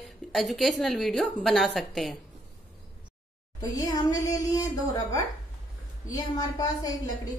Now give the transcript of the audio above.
Educational video बना सकते हैं। तो ये हमने ले लिए हैं दो रबड़, ये हमारे पास है एक लकड़ी।